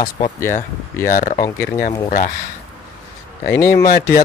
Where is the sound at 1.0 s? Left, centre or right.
Left.